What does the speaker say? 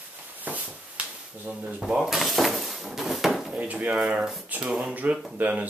Is on this box. HVIR 200, then